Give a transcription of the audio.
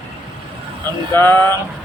Hanggang